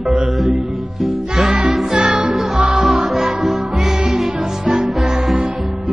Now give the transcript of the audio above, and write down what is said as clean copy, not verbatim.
Canção de roda, meninos cantei.